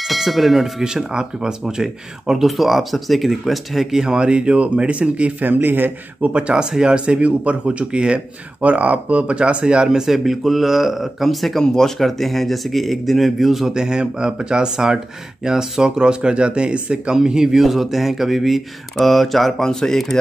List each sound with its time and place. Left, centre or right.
0.1 s speech: centre
0.8 s speech: centre
2.4 s speech: centre
4.2 s speech: right
5.4 s a man's voice: right
6.2 s speech: right
6.5 s speech: centre
7.1 s speech: right
9.8 s speech: centre
13.7 s speech: centre
17.2 s speech: centre
17.6 s speech: centre